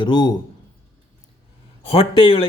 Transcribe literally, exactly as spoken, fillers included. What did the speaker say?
ಹೊಟ್ಟೆಯೊಳಗೆ.